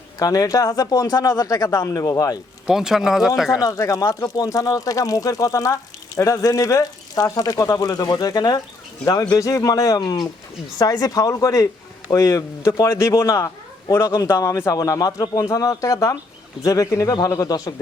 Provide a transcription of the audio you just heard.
কারণ এটা হচ্ছে 55,000 টাকা দাম নেবো ভাই। 55,000 টাকা। 55,000 টাকা, মাত্র 55,000 টাকা। মুখের কথা না, এটা যে নেবে তার সাথে কথা বলে দেবো। যে এখানে যে আমি বেশি মানে চাইছি ফাউল করি ওই যে পরে দিব না, ওরকম দাম আমি চাবো না। মাত্র 55,000 টাকা দাম, যে ব্যক্তি নেবে ভালো করে দর্শক।